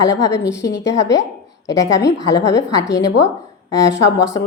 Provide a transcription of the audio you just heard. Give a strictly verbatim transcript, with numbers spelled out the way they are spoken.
ভালোভাবে মিশিয়ে নিতে হবে। এটাকে আমি ভালোভাবে ফাটিয়ে নেব সব মশলাগুলো।